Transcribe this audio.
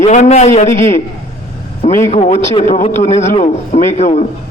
ఏమన్నా అడిగి మీకు వచ్చే ప్రభుత్వ నిధులు మీకు.